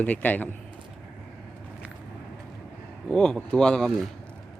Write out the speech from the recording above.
ใกล้ๆครับ โอ้บักถั่วครับนี่